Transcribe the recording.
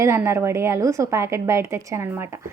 అన్నారు వడియాలు. So packet బయట తెచ్చానమాట.